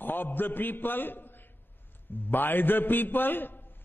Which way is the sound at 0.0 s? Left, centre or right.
Left.